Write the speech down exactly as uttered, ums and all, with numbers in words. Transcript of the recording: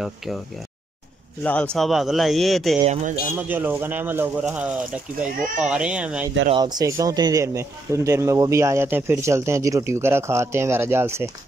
Okay okay. लाल साहब आग लाइए ते अहमद अहमद जो लोग हैं ना, अहमद लोग रहा डक्की भाई वो आ रहे हैं। मैं इधर आग सेकता हूँ उतनी देर में, उतनी देर में वो भी आ जाते हैं, फिर चलते हैं जी, रोटी वगैरह खाते हैं मेरा जाल से।